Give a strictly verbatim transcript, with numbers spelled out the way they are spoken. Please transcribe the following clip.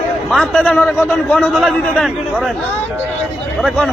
মারতে দেন ওরে, কত গণদোলা দিতে দেন, ধরেন ওরে। গণ।